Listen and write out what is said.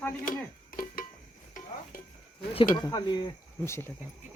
ठीक आहे. खाली. म्हशीला.